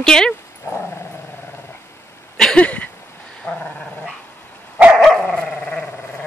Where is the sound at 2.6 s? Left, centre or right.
Centre.